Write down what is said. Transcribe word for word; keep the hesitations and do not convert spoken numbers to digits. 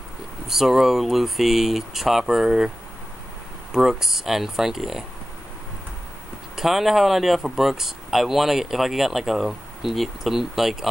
Zoro, Luffy, Chopper, Brooks, and Franky. Kinda have an idea for Brooks. I wanna, if I could get like a, the, like,